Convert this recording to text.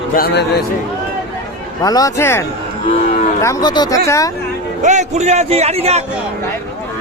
দামে বেশি। ভালো আছেন? দাম কত চাচা? এই 20 আছি আড়ি।